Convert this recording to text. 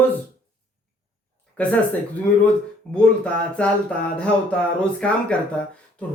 रोज कसं असतंय, तुम्ही रोज बोलता, चालता, धावता, रोज काम करता, तर.